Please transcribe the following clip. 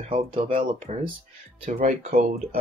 Help developers to write code.